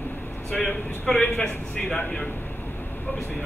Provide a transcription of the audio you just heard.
So it's kind of interesting to see that, you know, obviously, you know,